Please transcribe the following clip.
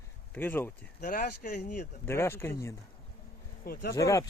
Три жовті. Дерешка і гніда. Дерешка і гніда. Ну, це Жереб.